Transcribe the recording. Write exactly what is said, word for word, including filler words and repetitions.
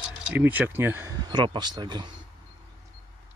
I mi cieknie ropa z tego.